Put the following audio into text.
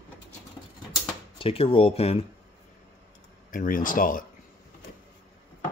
Take your roll pin and reinstall it.